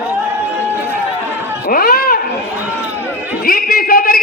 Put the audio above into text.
GP సోదరి.